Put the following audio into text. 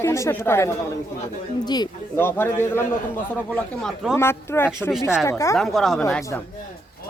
Screenshot করেন। জি। অফারে দিয়ে দিলাম নতুন বছর উপলক্ষে মাত্র মাত্র 120 টাকা। দাম করা হবে না একদম।